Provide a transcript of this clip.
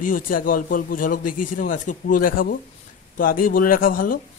হচ্ছে। আগে অল্প অল্প ঝলক দেখিয়েছিলাম, আজকে পুরো দেখাবো। তো আগেই বলে রাখা ভালো।